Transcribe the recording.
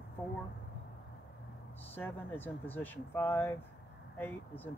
4, 7 is in position 5, 8 is in